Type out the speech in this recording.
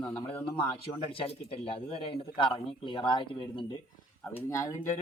നമ്മളിതൊന്നും മാച്ചി കൊണ്ട് അടിച്ചാൽ കിട്ടില്ല. അതുവരെ അതിന്റെ അകത്ത് കറങ്ങി ക്ലിയർ ആയിട്ട് വരുന്നുണ്ട്. അപ്പോൾ ഇത് ഞാൻ ഇതിന്റെ ഒരു